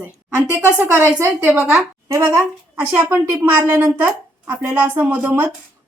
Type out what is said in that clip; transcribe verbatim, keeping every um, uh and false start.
आणि ते कसं करायचंय ते बघा. हे बघा, अशी आपण टीप मारल्यानंतर आपल्याला असं मधोमध.